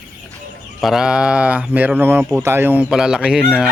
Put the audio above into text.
Para meron naman po tayong palalakihin na.